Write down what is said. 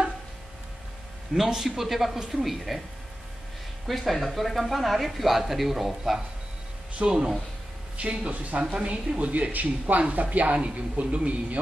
Non si poteva costruire? Questa è la torre campanaria più alta d'Europa. Sono 160 metri, vuol dire 50 piani di un condominio.